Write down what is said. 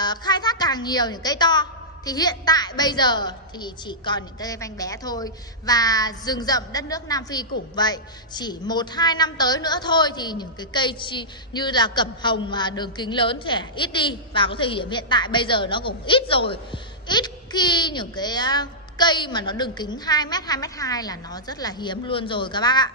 Khai thác càng nhiều những cây to thì hiện tại bây giờ thì chỉ còn những cây vanh bé thôi. Và rừng rậm đất nước Nam Phi cũng vậy, chỉ 1-2 năm tới nữa thôi thì những cái cây như là cẩm hồng mà đường kính lớn sẽ ít đi. Và có thời điểm hiện tại bây giờ nó cũng ít rồi, ít khi những cái cây mà nó đường kính 2m, 2m2 là nó rất là hiếm luôn rồi các bác ạ.